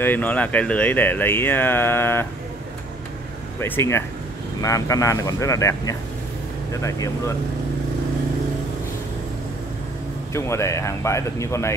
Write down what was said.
Đây nó là cái lưới để lấy vệ sinh này. Nan, các nan này còn rất là đẹp nhá, rất là hiếm luôn. Chung là để hàng bãi được như con này.